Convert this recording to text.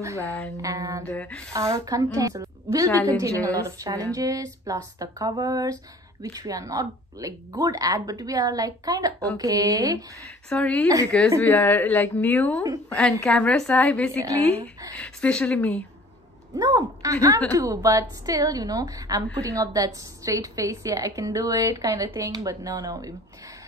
And our content will be containing a lot of challenges, plus the covers, which we are not like good at, but we are like kind of okay. Sorry, because we are like new and camera shy basically, especially me. No, I'm too, but still, you know, I'm putting up that straight face, yeah, I can do it kind of thing, but no.